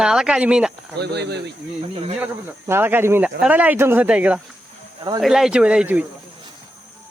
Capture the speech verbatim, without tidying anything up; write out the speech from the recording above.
നാളെ കരിമീന, നാളെ കരിമീന. എടാ, ലൈറ്റ് ഒന്ന് സെറ്റ് ആക്കിടാ. ലൈറ്റ് പോയി, ലൈറ്റ് പോയി.